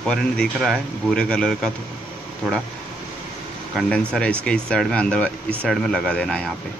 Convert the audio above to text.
और दिख रहा है भूरे कलर का थोड़ा कंडेंसर है, इसके इस साइड में अंदर इस साइड में लगा देना है यहाँ पे।